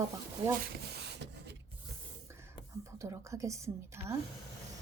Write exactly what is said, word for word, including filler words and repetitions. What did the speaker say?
봤고요. 한번 보도록 하겠습니다.